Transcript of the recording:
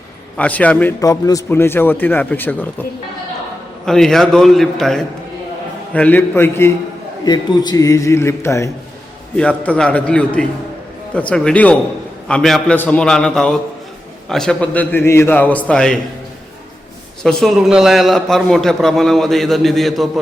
अशी आम्ही top news पुणेच्या वतीने अपेक्षा करतो. आणि ह्या दोन लिफ्ट आहेत. ह्या लिफ्टपैकी A2ची ही जी लिफ्ट आहे, ही आत्ताच अडकली होती. त्याचा व्हिडिओ आम्ही आपल्यासमोर आणत आहोत. अशा पद्धतीने इथं अवस्था आहे. ससून रुग्णालयाला फार मोठ्या प्रमाणामध्ये इथं निधी येतो.